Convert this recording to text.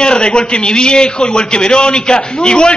Igual que mi viejo, igual que Verónica, igual.